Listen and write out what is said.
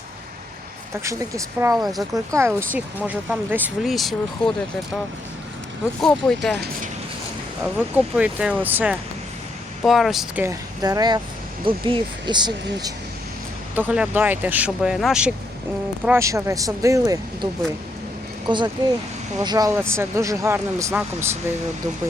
Так що такі справи. Закликаю усіх, може, там десь в лісі ви ходите, то викопуйте оце паростки дерев, дубів і садіть. Доглядайте, щоб наші пращури садили дуби. Козаки вважали це дуже гарним знаком садити дуби.